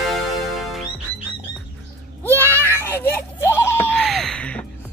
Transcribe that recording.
Yeah, আমি জিতছি।